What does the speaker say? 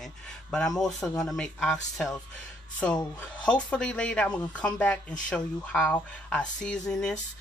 But I'm also going to make oxtails. So hopefully later I'm going to come back and show you how I season this.